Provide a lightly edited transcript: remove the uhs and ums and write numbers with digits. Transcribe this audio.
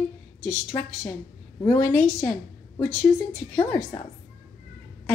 Destruction, ruination. We're choosing to kill ourselves.